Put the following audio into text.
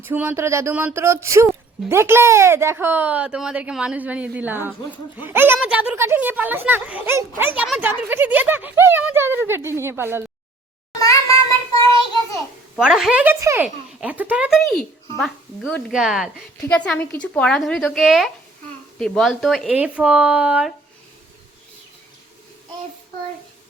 ছুমন্ত্র জাদু মন্ত্র ছু। দেখলে, দেখো তোমাদেরকে মানুষ বানিয়ে দিলাম। এই আমার জাদুর কাঠি নিয়ে পালাস না। এই এই আমার জাদুর কাঠি দিয়ে দে। এই আমার জাদুর কাঠি নিয়ে পালালো। মা, আমার পড়া হয়ে গেছে। পড়া হয়ে গেছে এত তাড়াতাড়ি? বাহ, গুড গার্ল। ঠিক আছে, আমি কিছু পড়া ধরি তোকে। বল তো, A for? A for.